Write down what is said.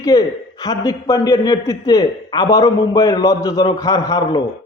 হার্দিক পান্ডিয়ার নেতৃত্বে আবারও মুম্বাইয়ের লজ্জাজনক হার হারল।